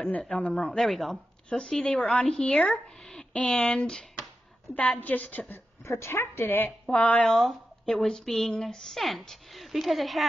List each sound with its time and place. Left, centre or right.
0.3 s speech: left
0.7 s speech: centre
1.5 s speech: centre
3.0 s a sound: centre
3.3 s speech: left
4.7 s a woman's voice: left
5.9 s a woman's voice: left
6.9 s speech: left
7.2 s speech: centre